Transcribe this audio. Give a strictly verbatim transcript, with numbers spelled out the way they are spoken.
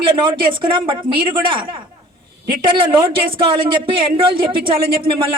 Note చేసుకున్నాం. But మీరు కూడా రిటర్న్లో నోట్ చేసుకోవాలని చెప్పి, ఎన్రోల్ చేయించాలని చెప్పి మిమ్మల్ని.